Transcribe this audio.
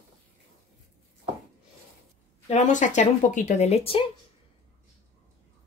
Le vamos a echar un poquito de leche.